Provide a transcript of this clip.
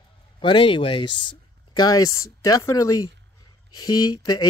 But anyways, guys, definitely heed the